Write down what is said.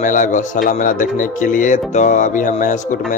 मेला, गौशाला मेला देखने के लिए। तो अभी हम महेशखूंट में।